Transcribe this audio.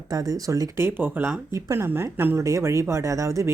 பத்தாது, சொல்லிக்கிட்டே போகலாம். இப்போ நம்மளுடைய வழிபாடு, அதாவது.